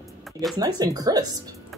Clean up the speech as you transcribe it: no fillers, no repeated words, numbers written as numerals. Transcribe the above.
It's nice and crisp.